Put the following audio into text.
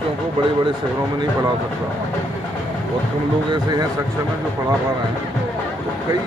बच्चों को बड़े बड़े शहरों में नहीं पढ़ा सकता। बहुत कम लोग ऐसे हैं सक्षम हैं जो पढ़ा पा रहे हैं। तो कई।